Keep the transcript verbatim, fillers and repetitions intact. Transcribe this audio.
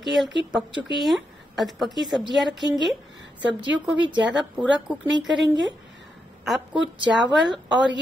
हल्की हल्की पक चुकी है। अधपकी सब्जियां रखेंगे। सब्जियों को भी ज्यादा पूरा कुक नहीं करेंगे। आपको चावल और ये।